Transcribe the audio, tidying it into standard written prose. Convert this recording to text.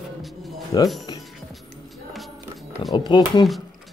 Zack. Dann abbrochen.